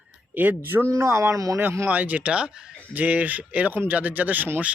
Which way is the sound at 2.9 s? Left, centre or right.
Right.